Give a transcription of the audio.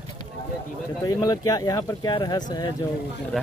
तो ये मतलब क्या यहाँ पर क्या रहस्य है जो?